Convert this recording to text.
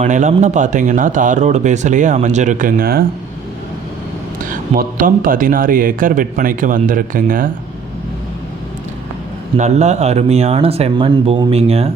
நிலம்னு பார்த்தீங்கன்னா தார் ரோடு பேஸ்லேயே அமைஞ்சிருக்குங்க. மொத்தம் 16 ஏக்கர் விற்பனைக்கு வந்திருக்குங்க. நல்ல அருமையான செம்மண் பூமிங்க.